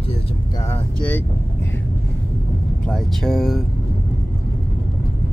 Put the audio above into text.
ជាចំការចេកផ្លែឈើ។